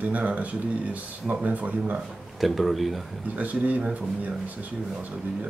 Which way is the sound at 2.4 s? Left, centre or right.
Centre.